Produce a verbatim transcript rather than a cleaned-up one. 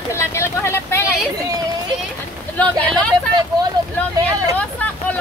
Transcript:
La miel se le pega, sí. Sí. Lo mielosa, lo mielosa o lo